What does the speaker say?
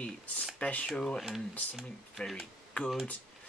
Special and something very good.